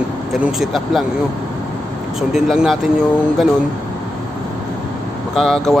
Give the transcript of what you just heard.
Ganung setup lang, no? Sundin lang natin yung ganun, makakagawa.